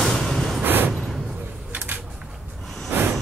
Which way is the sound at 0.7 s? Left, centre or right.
Right.